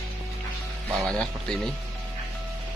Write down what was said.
Kepalanya seperti ini.